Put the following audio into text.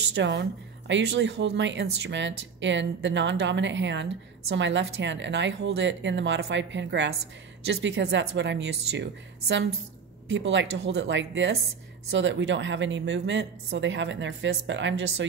Stone. I usually hold my instrument in the non-dominant hand, so my left hand, and I hold it in the modified Penn grasp just because that's what I'm used to. Some people like to hold it like this so that we don't have any movement, so they have it in their fist, but I'm just so